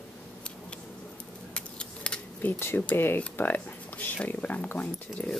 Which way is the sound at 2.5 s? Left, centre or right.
Left.